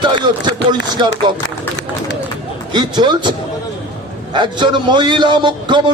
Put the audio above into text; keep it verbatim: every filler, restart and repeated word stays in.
এটাই হচ্ছে পরিষ্কার কথা। কি চলছে? একজন মহিলা মুখ্যমন্ত্রী।